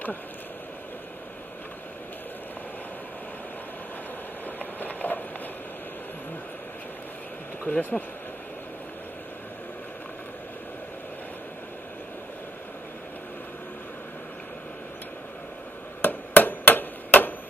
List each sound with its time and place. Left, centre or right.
4.7 s a sound: left
7.6 s speech: left
16.0 s hammer: left